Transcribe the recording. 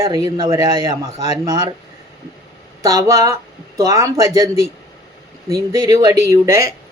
അറിയുന്നവരായ മഹാന്മാർ തവ ത്വാം ഭജന്തി, നിന്തിരുവടിയുടെ.